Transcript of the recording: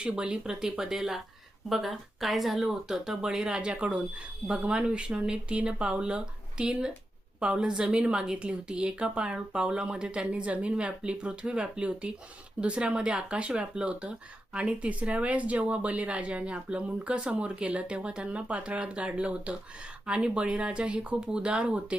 बलिप्रतिपदेला बघा काय झालं होतं, तर बळीराजाकडून भगवान विष्णूंनी तीन पावलं जमीन मागितली होती. एका पावलामध्ये त्यांनी जमीन व्यापली, पृथ्वी व्यापली होती, दुसऱ्यामध्ये आकाश व्यापलं होतं आणि तिसऱ्या वेळेस जेव्हा बलिराजाने आपलं मुंडकं समोर केलं तेव्हा त्यांना पाताळात गाडलं होतं. आणि बळीराजा हे खूप उदार होते.